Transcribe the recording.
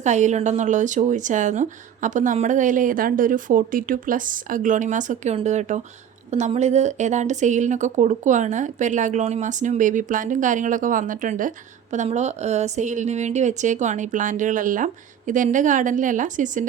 കയ്യിലുണ്ടെന്നുള്ളത് ചോദിച്ചായിരുന്നു. അപ്പോൾ നമ്മുടെ കയ്യിൽ ഏതാണ്ട് ഒരു 42+ അഗ്ലോണിമാസ് ഒക്കെ ഉണ്ട് കേട്ടോ. അപ്പോൾ നമ്മളിത് ഏതാണ്ട് സെയിലിനൊക്കെ കൊടുക്കുവാണ്. ഇപ്പോൾ എല്ലാ അഗ്ലോണിമാസിനും ബേബി പ്ലാന്റും കാര്യങ്ങളൊക്കെ വന്നിട്ടുണ്ട്. അപ്പോൾ നമ്മൾ സെയിലിന് വേണ്ടി വെച്ചേക്കുവാണ് ഈ പ്ലാന്റുകളെല്ലാം. ഇതെന്റെ ഗാർഡനിലല്ല, സിസിന്റെ.